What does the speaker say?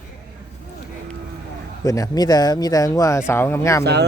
เพิ่นนะมีแต่งัวสาวงามๆ สาว